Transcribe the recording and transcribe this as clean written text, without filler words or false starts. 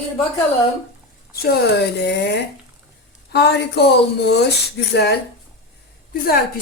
Bir bakalım. Şöyle. Harika olmuş. Güzel. Güzel.